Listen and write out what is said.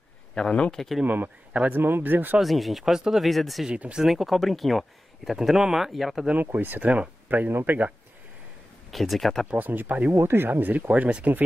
Ela não quer que ele mama. Ela desmama o bezerro sozinho, gente. Quase toda vez é desse jeito. Não precisa nem colocar o brinquinho, ó. Ele tá tentando mamar e ela tá dando um coice, tá vendo? Pra ele não pegar. Quer dizer que ela tá próxima de parir o outro já, misericórdia. Mas esse aqui não fez.